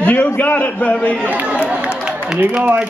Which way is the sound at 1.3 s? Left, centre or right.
Right.